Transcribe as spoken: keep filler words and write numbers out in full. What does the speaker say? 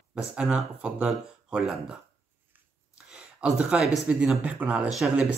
بس أنا أفضل هولندا. أصدقائي، بس بدي نبهكم على شغلة. بس.